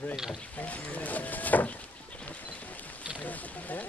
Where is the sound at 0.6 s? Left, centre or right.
Left.